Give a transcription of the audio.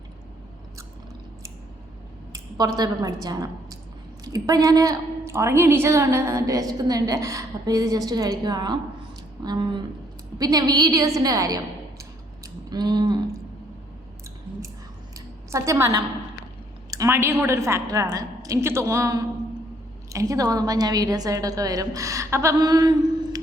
പുറത്ത് പോയപ്പോൾ മേടിച്ചതാണ്. ഇപ്പം ഞാൻ ഉറങ്ങി എണീച്ചത് കൊണ്ട് നന്നായിട്ട് വിശക്കുന്നുണ്ട്. അപ്പോൾ ഇത് ജസ്റ്റ് കഴിക്കുവാണ്. പിന്നെ വീഡിയോസിന്റെ കാര്യം, സത്യം പറഞ്ഞാൽ മടിയും കൂടെ ഒരു ഫാക്ടറാണ്. എനിക്ക് തോന്നുമ്പോൾ ഞാൻ വീഡിയോസായിട്ടൊക്കെ വരും. അപ്പം.